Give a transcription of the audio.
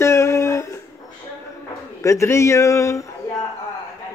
Pedrinho.